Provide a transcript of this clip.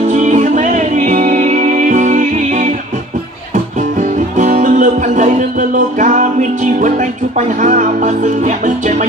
ជាមេរៀននៅលើផែនដីនៅលើលោកាមានជីវិតតែជួបបញ្ហាបើសិនអ្នកមិនចេះ។